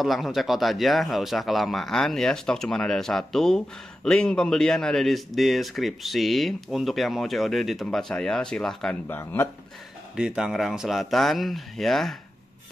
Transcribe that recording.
Langsung check out aja, nggak usah kelamaan ya. Stok cuma ada satu. Link pembelian ada di deskripsi. Untuk yang mau COD di tempat saya, silahkan banget di Tangerang Selatan ya.